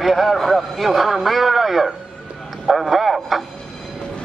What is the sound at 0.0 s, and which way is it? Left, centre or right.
A man's voice, centre.